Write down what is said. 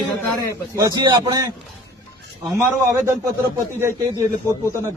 પછી આપણે અમારું આવેદન પત્ર પતી જાય તે જ એટલે પોતપોતાના.